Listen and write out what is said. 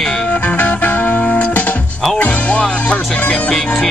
Only one person can be king.